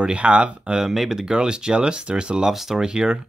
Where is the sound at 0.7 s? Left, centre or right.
Centre.